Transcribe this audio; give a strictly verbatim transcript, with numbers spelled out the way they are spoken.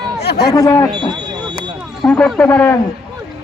দেখা যাক কি করতে পারেন।